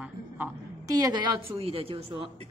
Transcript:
好，第二个要注意的就是说。